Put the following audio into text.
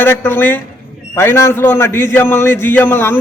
డైరెక్టర్ని, ఫైనాన్స్లో ఉన్న డీజీఎంఎల్ని, జీఎంఎల్ని.